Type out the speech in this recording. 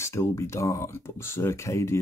Still be dark, but the circadian